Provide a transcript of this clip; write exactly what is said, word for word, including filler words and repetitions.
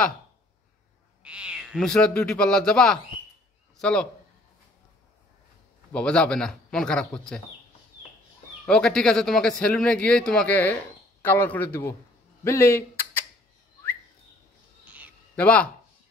Nusrat beauty parlour যাবা? চলো। বাবা যাবে না, মন খারাপ করছে। ওকে ঠিক আছে, তোমাকে সেলুনে গিয়েই তোমাকে কালার করে দেবো। বিল্লি যাবা?